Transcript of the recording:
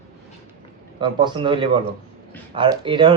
তোমার পছন্দ হইলে বলো। আর এটা।